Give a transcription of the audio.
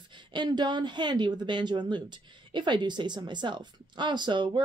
and darn handy with the banjo and lute, if I do say so myself. Also, we're